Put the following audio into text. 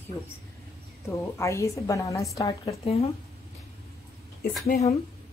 Cubes. तो आइए इसे बनाना स्टार्ट करते हैं हम। इसमें हम